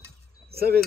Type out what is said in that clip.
Sabe.